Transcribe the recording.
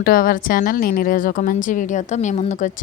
To our channel. నేను ఈరోజు ఒక మంచి వీడియోతో మీ ముందుకు వచ్చాను.